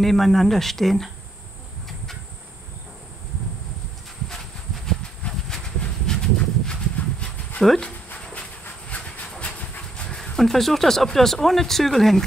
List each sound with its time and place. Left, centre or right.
0.0 s speech: centre
5.5 s a sound: centre
7.0 s dog: left
8.8 s train: centre
9.4 s speech: left; by 12.3 s centre